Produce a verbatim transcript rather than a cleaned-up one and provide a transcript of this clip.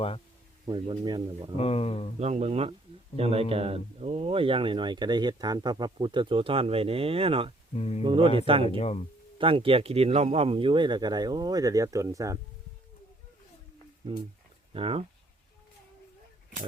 ห่วยบนแม่นน่ะบ่ เออ ลองเบิ่งเนาะจังไดก็โอ้ยอย่างหน่อยๆก็ได้เฮ็ดฐานพระพระพุทธโสธรไว้แน่เนาะ อืม เบิ่งดูนี่ตั้ง โยม ตั้งเกียร์ขี้ดินล้อมอ้อมอยู่ไว้แล้วก็ได้โอ้ยจะเหลียตนซาดอืมเอา